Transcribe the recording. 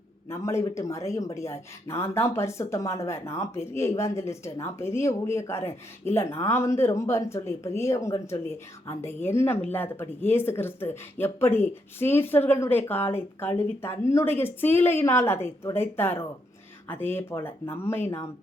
நம்மளை விட்டு மறையும்படியாய், நான் தான் பரிசுத்தமானவன், நான் பெரிய இவாஞ்சலிஸ்ட்டு, நான் பெரிய ஊழியக்காரன், இல்லை நான் வந்து ரொம்பன்னு சொல்லி பெரியவங்கன்னு சொல்லி அந்த எண்ணம் இல்லாதபடி இயேசு கிறிஸ்து எப்படி சீஷர்களுடைய காலை கழுவி தன்னுடைய சீலையினால் அதை துடைத்தாரோ, அதே போல் நம்மை நாம்.